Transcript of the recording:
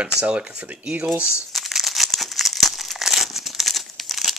Celek for the Eagles.